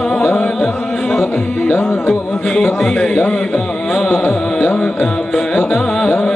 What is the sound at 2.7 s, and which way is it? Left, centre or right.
Music, centre.